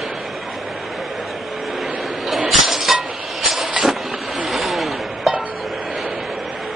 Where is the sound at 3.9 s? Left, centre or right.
Centre.